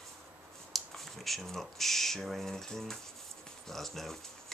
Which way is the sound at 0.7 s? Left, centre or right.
Centre.